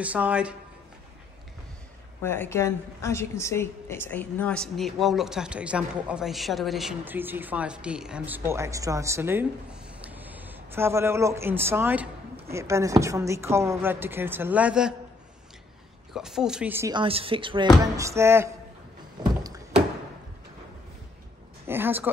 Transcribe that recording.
Side, where again, as you can see, it's a nice, neat, well looked after example of a Shadow Edition 335d M Sport xDrive Saloon. If I have a little look inside, it benefits from the coral red Dakota leather. You've got a full 3-seat Isofix rear bench there. It has got